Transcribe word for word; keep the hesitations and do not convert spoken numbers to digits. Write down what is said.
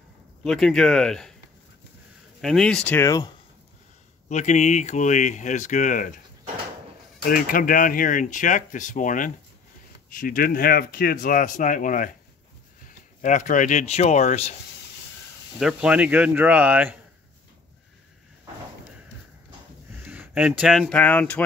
Looking good. And these two looking equally as good. I didn't come down here and check this morning. She didn't have kids last night when I, after I did chores. They're plenty good and dry. And ten pound twin.